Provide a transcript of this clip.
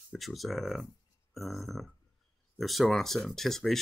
Which was there was so much anticipation.